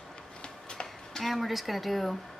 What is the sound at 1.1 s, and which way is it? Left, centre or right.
Speech, centre.